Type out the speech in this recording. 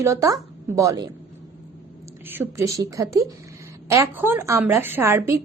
বলে। সুপ্রিয় শিক্ষার্থী, এখন আমরা সার্বিক।